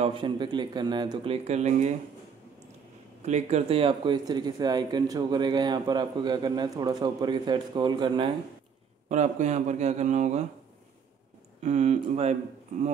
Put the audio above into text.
Option पे click करना है। तो क्लिक कर लेंगे। क्लिक करते ही आपको इस तरीके से आइकन शो करेगा। यहाँ पर आपको क्या करना है, थोड़ा सा ऊपर की साइड स्क्रॉल करना है और आपको यहाँ पर क्या करना होगा,